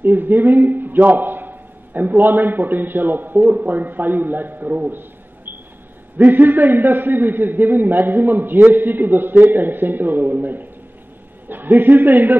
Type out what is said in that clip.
Is giving jobs, employment potential of 4.5 lakh crores. This is the industry which is giving maximum GST to the state and central government. This is the industry.